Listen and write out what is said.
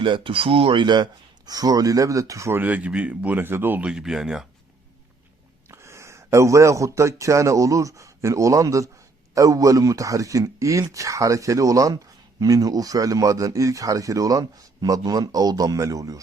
Tufu'ile, fu'lile bir de tufu'lile gibi bu örneklerde olduğu gibi yani ya. Ev veyahut da kâne olur, yani olandır. Evvelu müteharrikin ilk harekeli olan minhu o fi'li madiden ilk harekeli olan madmumen ev dammeli oluyor.